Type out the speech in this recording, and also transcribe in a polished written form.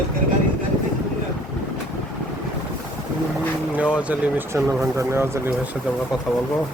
নেওয়াজ আলী মিষ্টান্ন ভান্ডার, নেওয়াজ আলী ভাইয়ের সাথে আমরা কথা বলবো।